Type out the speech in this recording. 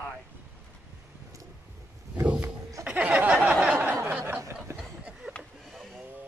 Go for it.